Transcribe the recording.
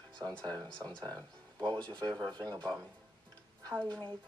Sometimes, sometimes. What was your favorite thing about me? How you made